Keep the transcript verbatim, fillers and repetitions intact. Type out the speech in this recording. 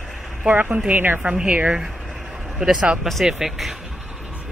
For a container from here to the South Pacific.